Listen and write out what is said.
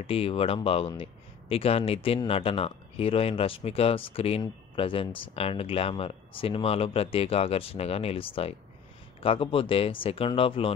ఇవ్వడం బాగుంది. ఇక నితిన్ నటన, heroine Rashmika screen presence and glamour సినిమాలో ప్రత్యేక ఆకర్షణగా నిలుస్తాయి. కాకపోతే సెకండ్ హాఫ్లోని.